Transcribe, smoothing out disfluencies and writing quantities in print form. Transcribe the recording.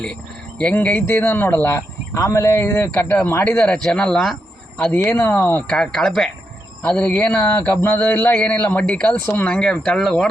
ಹೆಂಗೈತಿ ಇದನ್ನು ನೋಡಲ್ಲ. ಆಮೇಲೆ ಇದು ಕಟ್ಟ ಮಾಡಿದ್ದಾರೆ ಚಾನಲ್ನ, ಅದೇನು ಕಳಪೆ, ಅದ್ರಾಗೇನು ಕಬ್ಬಿಣದ್ದು ಇಲ್ಲ ಏನಿಲ್ಲ, ಮಡ್ಡಿ ಕಲ್ಲು ಸುಮ್ಮನೆ ಹಂಗೆ ತೆಳ್ಳಗೆ.